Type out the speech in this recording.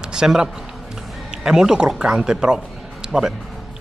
Sembra... è molto croccante, però vabbè.